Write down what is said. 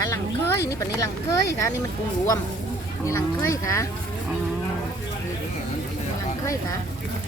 หลังเคยนี่ปนี้หลังเคยค่ะนี่มันกุ้งรวม นี่หลังเคยค่ะ อ๋อ นี่หลังเคยค่ะ